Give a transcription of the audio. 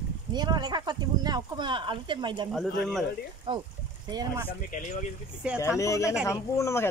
නියරවල් එකක්වත් තිබුණේ නෑ, ඔක්කොම අලුතෙන්මයි දැම්මේ. අලුතෙන්මද? ඔව්. සේරම. නිකන් මේ කැලේ වගේද තිබ්බේ? කැලේ කියන්නේ සම්පූර්ණම.